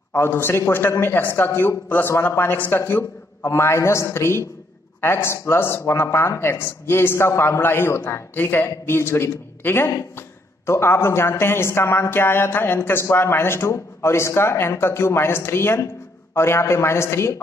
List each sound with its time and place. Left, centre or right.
0.1 s a man's voice: left
3.4 s speech: left